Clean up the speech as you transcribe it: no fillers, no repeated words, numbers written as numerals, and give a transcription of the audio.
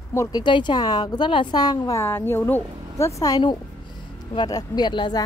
Một cái cây trà rất là sang và nhiều nụ, rất sai nụ. Và đặc biệt là giá.